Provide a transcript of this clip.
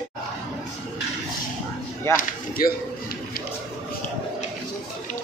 Yeah. Thank you.